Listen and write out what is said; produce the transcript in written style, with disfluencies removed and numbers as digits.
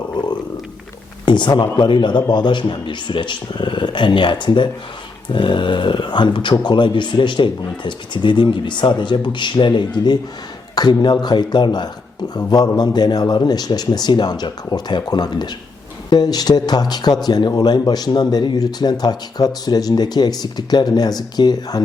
İnsan haklarıyla da bağdaşmayan bir süreç en nihayetinde. Hani bu çok kolay bir süreç değil bunun tespiti. Dediğim gibi sadece bu kişilerle ilgili kriminal kayıtlarla var olan DNA'ların eşleşmesiyle ancak ortaya konabilir. İşte tahkikat, yani olayın başından beri yürütülen tahkikat sürecindeki eksiklikler ne yazık ki hani.